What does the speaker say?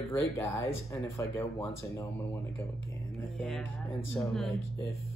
Great guys, and if I go once, I know I'm gonna want to go again, I think. And so like if